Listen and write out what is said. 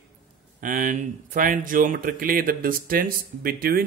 And find geometrically the distance between